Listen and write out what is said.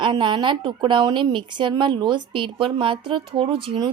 આ નાના ટુકડાઓને મિક્સરમાં લો સ્પીડ પર માત્ર થોડું ઝીણું.